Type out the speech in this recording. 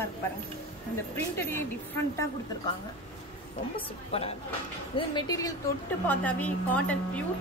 இருக்கு பாருங்க. இந்த பிரிண்டடே டிஃப்ரெண்ட்டாக கொடுத்துருக்காங்க. ரொம்ப சூப்பராக இருக்குது. இது மெட்டீரியல் தொட்டு பார்த்தாவே காட்டன், பியூர்.